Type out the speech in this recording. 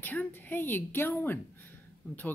Cunt, how you going? I'm talking.